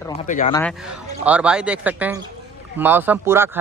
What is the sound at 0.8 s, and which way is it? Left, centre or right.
A man's voice, centre.